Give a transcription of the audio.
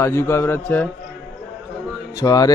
राजू का वृक्ष है, छुआरे।